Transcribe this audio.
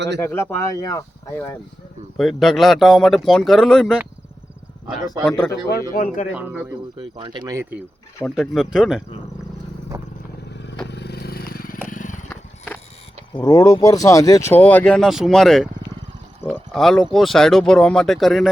ઢગલા પાસે અહીંયા આવ્યા એમ. ભાઈ, ઢગલા હટાવવા માટે ફોન કરેલો એમને? કોન્ટ્રાક્ટ? કોણ ફોન કરે? એવું કોઈ કોન્ટેક્ટ નહીં થયું. કોન્ટેક્ટ નથી થયો ને? રોડ ઉપર સાંજે 6 વાગ્યાના સુમારે આ લોકો સાઈડો ભરવા માટે કરીને.